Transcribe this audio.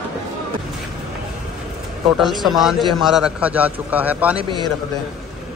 Total सामान जी हमारा रखा जा चुका है। पानी भी यहीं रख दें।